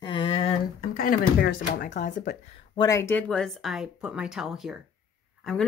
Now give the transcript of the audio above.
And I'm kind of embarrassed about my closet, but what I did was I put my towel here. I'm going